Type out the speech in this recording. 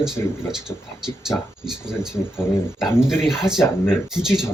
를 우리가 직접 다 찍자. 29cm는 남들이 하지 않는 굳이.